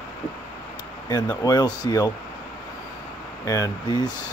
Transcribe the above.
And the oil seal, and these